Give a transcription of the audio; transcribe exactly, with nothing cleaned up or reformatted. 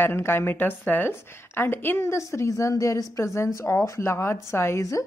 Parenchymatous cells, and in this region there is presence of large size.